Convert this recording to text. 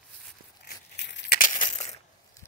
(no speech)